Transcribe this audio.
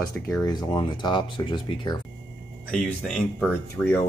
Plastic areas along the top, so just be careful. I use the Inkbird 308